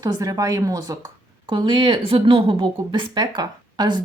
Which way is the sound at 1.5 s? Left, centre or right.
Right.